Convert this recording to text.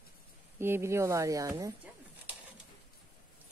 Yiyebiliyorlar yani.